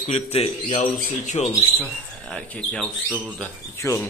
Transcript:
Kulüpte yavrusu 2 olmuştu. Erkek yavrusu da burada. 2 olmuş.